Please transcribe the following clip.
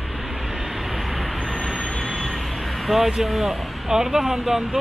Ardahan'dan.